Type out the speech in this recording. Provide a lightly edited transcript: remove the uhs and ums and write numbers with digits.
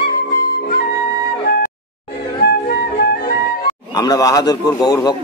আমরা বাহাদুরপুর গৌরভক্ত।